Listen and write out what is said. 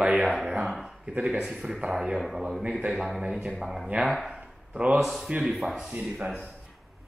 Bayar ya. Kita dikasih free trial. Kalau ini kita hilangin aja centangannya. Terus view device. View device.